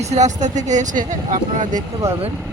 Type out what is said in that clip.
রাস্তা থেকে এসে আপনারা দেখতে পাবেন।